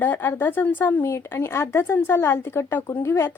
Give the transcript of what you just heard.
अर्धा चमचा मीठ आणि अर्धा चमचा लाल तिखट टाकून घेऊयात.